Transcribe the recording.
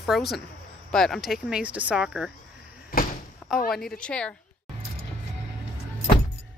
Frozen, but I'm taking Maze to soccer. Oh, I need a chair.